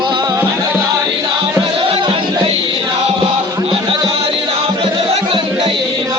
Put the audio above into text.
అణగారిన ప్రజల కండయినావా, అణగారిన ప్రజల కండయినావా.